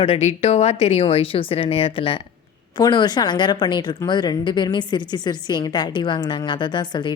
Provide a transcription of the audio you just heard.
என்னோட டிட்டோவாக தெரியும் வைஷு சில நேரத்தில். போன வருஷம் அலங்காரம் பண்ணிகிட்டு இருக்கும்போது ரெண்டு பேருமே சிரித்து சிரித்து என்கிட்ட அடி வாங்கினாங்க. அதை தான் சொல்லிட்டு.